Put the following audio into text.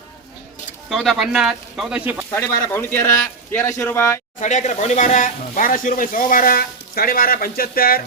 1450, 1400, 12.5, 12.75, 1300 रुपये, 11.5, 11.75, 1200 रुपये, 12.25, 12.5, 75.